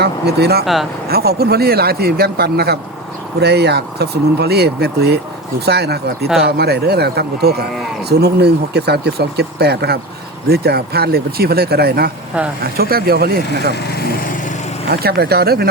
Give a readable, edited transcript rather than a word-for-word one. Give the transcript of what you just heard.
เนาะแม่ตุ้ยเนาะ ค่ะ เอาขอบคุณพอลี่หลายที่แบ่งปันนะครับ ผู้ใดอยากสนับสนุนพอลี่แม่ตุ้ยลูกไส้นะก็ติดต่อมาได้เด้อนะทางเบอร์โทรก็0616737278นะครับ หรือจะผ่านเลขบัญชีพอลี่ก็ได้เนาะ ค่ะ อ่ะชมแป๊บเดียวพอลี่นะครับ เอาแคปหน้าจอเด้อพี่น้อง